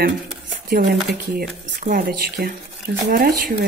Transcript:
Сделаем такие складочки, разворачиваем.